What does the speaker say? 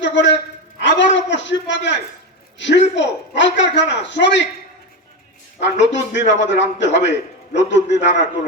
করে আবারও পশ্চিমবাংলায় শিল্প, কলকারখানা, শ্রমিক, তার নতুন দিন আমাদের আনতে হবে। নতুন দিন আনার কোনো